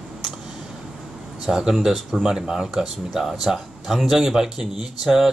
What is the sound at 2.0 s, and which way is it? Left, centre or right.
Speech, centre.